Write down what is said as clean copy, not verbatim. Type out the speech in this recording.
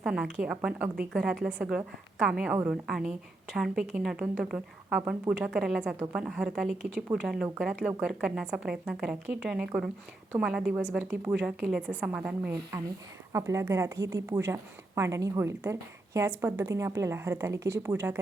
असताना की आपण अगदी घरातलं सगळं कामे आवरून आणि छानपैकी नटून तटून आपण पूजा करायला जातो. पण हरतालिकेची पूजा लवकरात लवकर करण्याचा प्रयत्न करा की जेणेकरून तुम्हाला दिवसभर ती पूजा केल्याचं समाधान मिळेल आणि आपल्या घरातही ती पूजा मांडणी होईल. तर ह्याच पद्धतीने आपल्याला हरतालिकेची पूजा.